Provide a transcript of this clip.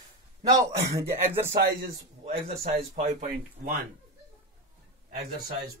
Now, the exercise is exercise 5.1. Exercise.